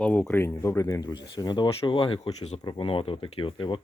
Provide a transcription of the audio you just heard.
Слава Україні! Добрий день, друзі! Сьогодні до вашої уваги хочу запропонувати отакий от.